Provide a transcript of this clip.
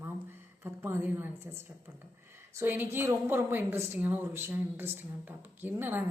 மாம் பத்மாவதி நான் நினச்சேன் ஸ்டார்ட் பண்ணுறேன். ஸோ இன்றைக்கி ரொம்ப ரொம்ப இன்ட்ரெஸ்டிங்கான ஒரு விஷயம், இன்ட்ரெஸ்டிங்கான டாபிக் என்னன்னா.